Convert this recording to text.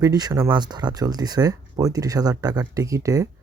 কম্পিটিশনে মাছ ধরা চলতিছে 35,000 টাকার টিকিটে।